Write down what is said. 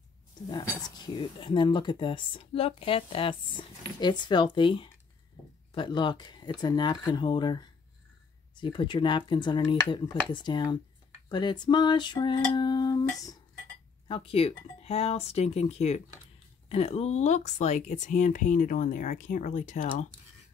So that was cute. And then look at this. Look at this. It's filthy, but look, it's a napkin holder. So you put your napkins underneath it and put this down. But it's mushrooms. How cute. How stinking cute. And it looks like it's hand painted on there. I can't really tell.